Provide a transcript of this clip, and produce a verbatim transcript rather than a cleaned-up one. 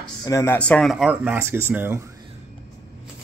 And then that Sarin Art mask is new.